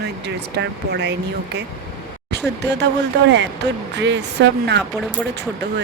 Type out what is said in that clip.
ওই ড্রেসটা আর পরাইনি ওকে। সত্যি কথা বলতে ওর এত ড্রেস সব না পরে পরে ছোটো হয়ে।